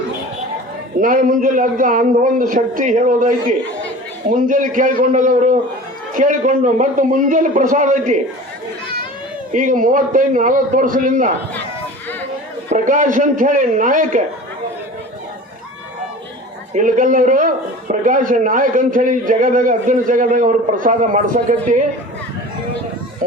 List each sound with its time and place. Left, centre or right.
1.0 s speech: right
9.5 s speech: right
12.7 s speech: right
16.7 s speech: right